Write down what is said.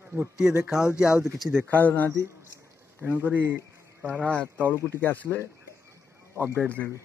ଗୋଟିଏ ଦେଖାହେଉଛି, ଆଉ କିଛି ଦେଖାଯାଉନାହାନ୍ତି। ତେଣୁକରି ପାରା ତଳକୁ ଟିକେ ଆସିଲେ ଅପଡ଼େଟ୍ ଦେବି।